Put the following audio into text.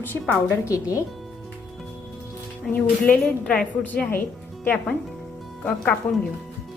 ची पावडर केली आहे आणि उरलेले ड्रायफ्रूट्स जे आहेत ते आपण कापून घेऊ.